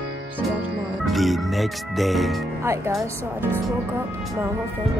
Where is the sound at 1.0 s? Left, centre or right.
Centre.